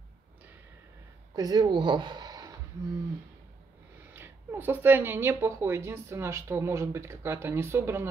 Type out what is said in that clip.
Козерогов. Ну, состояние неплохое. Единственное, что может быть какая-то несобранность.